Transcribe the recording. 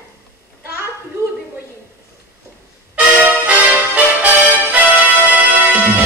Так, любі мої.